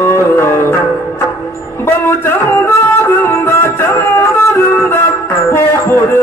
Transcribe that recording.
ಬಲು ಚಂದದಿಂದ ಚಂದದಿಂದ ಪೋಪುದೆ.